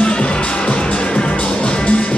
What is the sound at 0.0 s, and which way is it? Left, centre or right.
Music, left.